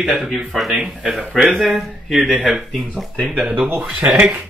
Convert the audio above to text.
That we give for them as a present. Here they have things of them that I don't go check.